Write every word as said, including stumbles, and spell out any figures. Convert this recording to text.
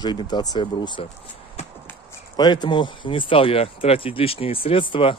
Имитация бруса. Поэтому не стал я тратить лишние средства.